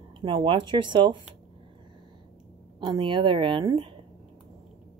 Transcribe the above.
Now watch yourself on the other end.